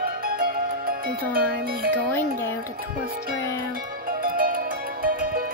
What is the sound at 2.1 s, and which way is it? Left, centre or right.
Speech, centre.